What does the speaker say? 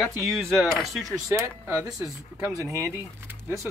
Got to use our suture set. This comes in handy. This